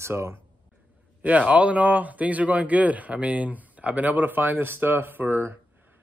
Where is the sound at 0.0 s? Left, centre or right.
Right.